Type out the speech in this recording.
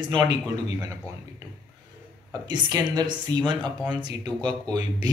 Is not equal to V1 upon V2। अब इसके अंदर C1 upon C2 का कोई भी